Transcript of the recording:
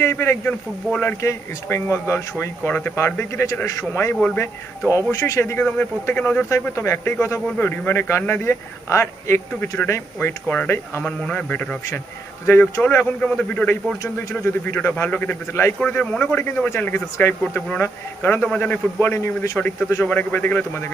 টাইপের একজন ফুটবলারকে ইস্টবেঙ্গল দল সই করাতে পারবে কিনা সেটা সময় বলবে। তো অবশ্যই সেদিকে তোমাদের প্রত্যেকের নজর থাকবে। তবে একটাই কথা বলবো, রিউমারে কান্না দিয়ে আর একটু কিছুটা টাইম ওয়েট করাটাই আমার মনে হয় বেটার অপশান। তো যাই হোক, চলো এখনকার মতো ভিডিওটা এই পর্যন্তই ছিল। যদি ভিডিওটা ভালো লাগে তাহলে লাইক করে দিও, মনে করে কিন্তু আমার চ্যানেলকে সাবস্ক্রাইব করতে ভুলো না, কারণ তোমরা জানো ফুটবলের নিয়মিত সঠিক তথ্য সবার আগে পেতে গেলে তোমাদের।